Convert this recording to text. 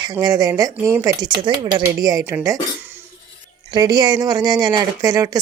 അങ്ങനെ വേണ്ട മീൻ പറ്റിച്ചത് ഇവിടെ റെഡി ആയിട്ടുണ്ട്. റെഡിയായെന്ന് പറഞ്ഞാൽ ഞാൻ അടുപ്പയിലോട്ട്.